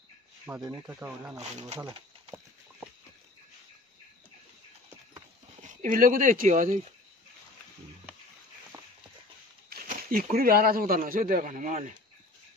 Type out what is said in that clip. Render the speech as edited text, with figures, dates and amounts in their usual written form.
Madini ekka ekka guri hana puribo sale. Ibe logo de ecche age. Ikkuri be ara soda na, siyot degong mane.